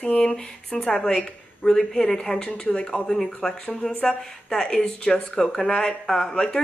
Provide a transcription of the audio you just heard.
Seen since I've like really paid attention to like all the new collections and stuff that is just coconut. Like